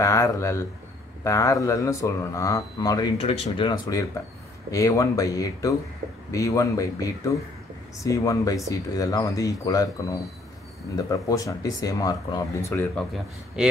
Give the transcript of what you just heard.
பேரலல்னு சொல்லணும்னா நம்ம already introduction வீடியோவில் நான் சொல்லியிருப்பேன். A1 by A2, B1 by B2, C1 by C2 இதெல்லாம் வந்து ஈக்குவலாக இருக்கணும், இந்த ப்ரப்போர்ஷனாலிட்டி சேமாக இருக்கணும் அப்படின்னு சொல்லியிருப்பேன். ஓகே.